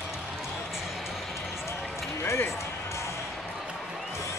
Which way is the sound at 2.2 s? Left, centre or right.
Left.